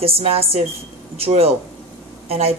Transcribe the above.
This massive drill, and I